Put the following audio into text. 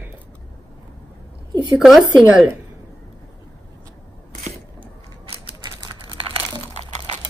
E ficou assim, olha.